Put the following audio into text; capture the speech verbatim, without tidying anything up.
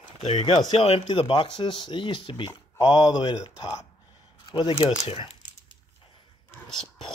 There you go. See how empty the box is? It used to be all the way to the top. What they give us here? Just